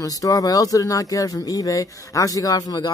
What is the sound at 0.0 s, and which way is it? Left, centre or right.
Speech, left.